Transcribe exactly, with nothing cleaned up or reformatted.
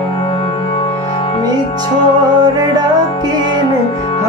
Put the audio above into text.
ମିଛରେ ଡାକିନେ।